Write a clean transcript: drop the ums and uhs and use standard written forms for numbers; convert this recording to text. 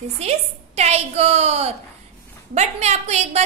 This is tiger. But मैं आपको एक बात